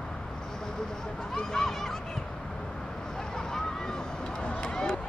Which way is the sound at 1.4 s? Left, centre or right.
Centre.